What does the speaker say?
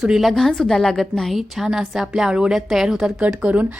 सुरीला घाण सुद्धा लागत नाही. छान असं आपल्या आळूवड्या तयार होतात कट करून.